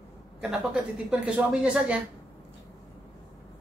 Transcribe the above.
Kenapa nggak titipkan ke suaminya saja?